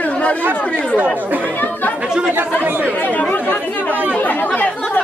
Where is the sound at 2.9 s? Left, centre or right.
Left.